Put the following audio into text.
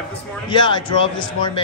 This morning? Yeah, I drove this morning.